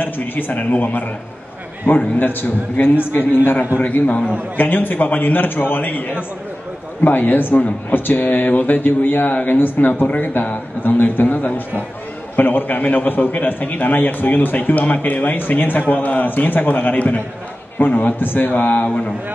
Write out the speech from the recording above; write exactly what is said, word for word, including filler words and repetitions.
Indartsu iritsi zara helmuga hamarrera. Bueno, indartsu, genuzken indar apurrekin, ba, bueno. Gainontzekoak baino indartsuago alegia, ez? Bai, ez, bueno, hortxe bote dugu ia gainozken apurrek eta eta ondo irten da, eta gustua. Bueno, Gorka, hemen daukazu aukera, ez dakit, anaiak zoriondu zaitu, amak ere bai, zeinentzakoa da, zeinentzako da garaipen hau? Bueno, batez ere, ba, bueno,